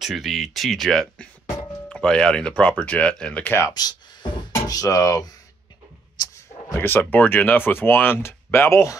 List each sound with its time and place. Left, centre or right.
0.0 s speech: centre
3.4 s speech: left
3.7 s a sound: left
6.8 s speech: left